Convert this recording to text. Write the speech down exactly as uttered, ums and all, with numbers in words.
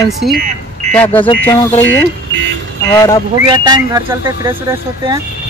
सी क्या गजब चमक रही है। और अब हो गया टाइम, घर चलते फ्रेश व्रेश होते हैं।